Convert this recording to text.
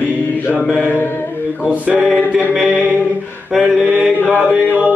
Jamais qu'on s'est aimé, elle est gravée au